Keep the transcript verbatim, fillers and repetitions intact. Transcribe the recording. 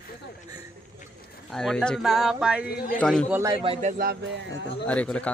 আর এই যে না পাইলে টনি। গলায় বাইতে যাবে। আর এগুলো।